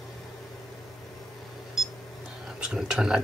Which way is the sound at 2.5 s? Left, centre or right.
Centre.